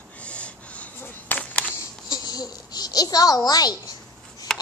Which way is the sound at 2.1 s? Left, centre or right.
Left.